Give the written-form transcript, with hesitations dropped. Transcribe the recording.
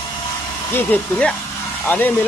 20 ตรงเนี้ยอันนี้มี